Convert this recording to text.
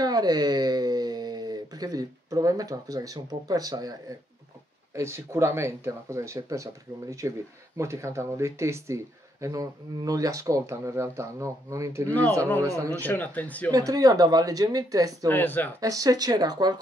Studiare, perché vedi, probabilmente è una cosa che si è un po' persa, è sicuramente una cosa che si è persa, perché come dicevi, molti cantano dei testi e non li ascoltano in realtà, no? Non interiorizzano quello che stanno Non c'è dicendo. Un'attenzione. Mentre io andavo a leggermi il testo e se c'era qualcosa.